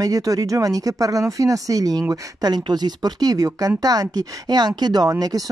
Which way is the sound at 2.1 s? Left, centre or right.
Right.